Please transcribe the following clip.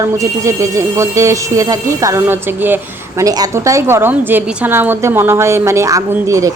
মুছে টুছে মধ্যে শুয়ে থাকি, কারণ হচ্ছে গিয়ে মানে এতটাই গরম যে বিছানার মধ্যে মনে হয় মানে আগুন দিয়ে রেখে।